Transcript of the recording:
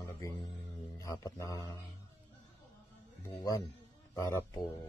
14 na buwan para po.